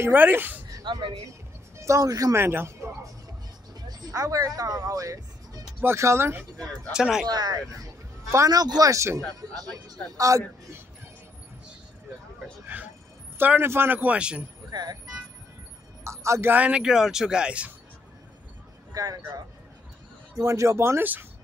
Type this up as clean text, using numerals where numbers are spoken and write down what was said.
You ready? I'm ready. Thong or commando? I wear a thong always. What color? Tonight. Black. Final question. Third and final question. Okay. A guy and a girl, two guys. A guy and a girl. You want to do a bonus?